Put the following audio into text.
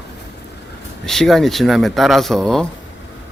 시간이 지남에 따라서.